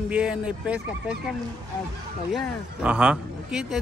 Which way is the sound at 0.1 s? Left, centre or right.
Centre.